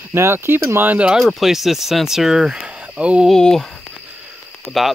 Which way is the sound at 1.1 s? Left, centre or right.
Centre.